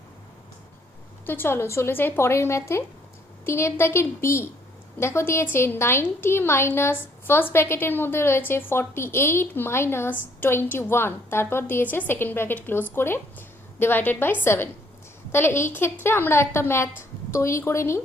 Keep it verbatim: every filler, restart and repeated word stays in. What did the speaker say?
তো চলো চলে যাই পরের ম্যাথে। তিনের দাগের বি দেখো দিয়েছে ninety minus, first ব্র্যাকেটের মধ্যে রয়েছে forty eight minus twenty one, তারপর দিয়েছে second bracket close করে divided by seven. তাহলে এই ক্ষেত্রে আমরা একটা ম্যাথ তৈরি করে নিই।